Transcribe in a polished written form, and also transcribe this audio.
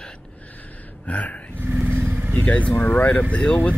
All right. You guys want to ride up the hill with